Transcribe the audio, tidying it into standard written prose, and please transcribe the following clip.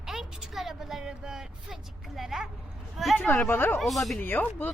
En küçük arabaları böyle ufacıklara. Bütün arabalara olabiliyor. Bu